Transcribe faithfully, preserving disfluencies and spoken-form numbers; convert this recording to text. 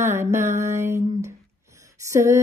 My mind.